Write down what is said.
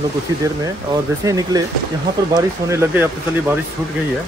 लोग कुछ ही देर में, और जैसे ही निकले यहाँ पर बारिश होने लग गई। अब तो चलिए बारिश छूट गई है।